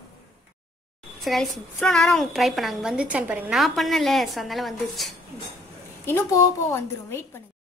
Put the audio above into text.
So guys, இவ்வளோ நேரம் அவங்க ட்ரை பண்ணாங்க, வந்துச்சான்னு பாருங்க. நான் பண்ணலை, ஸோ அதனால வந்துச்சு. இன்னும் போக போக வந்துடும், வெயிட் பண்ணுங்க.